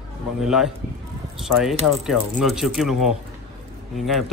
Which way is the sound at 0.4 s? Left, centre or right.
Centre.